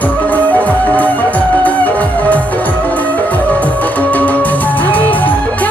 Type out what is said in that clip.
আমি।